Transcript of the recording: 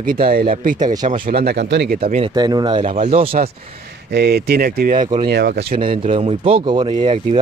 De la pista que se llama Yolanda Cantoni, que también está en una de las baldosas. Tiene actividad de colonia de vacaciones dentro de muy poco, bueno, y hay actividad.